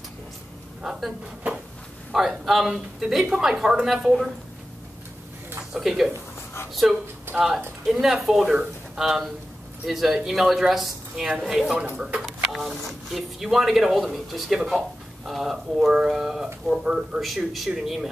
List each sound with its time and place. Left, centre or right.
2.1 s speech: centre
5.7 s speech: centre
11.7 s speech: centre
12.2 s speech: centre
17.2 s speech: centre